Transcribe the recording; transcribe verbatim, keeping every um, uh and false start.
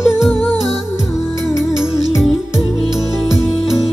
Đưa người đi.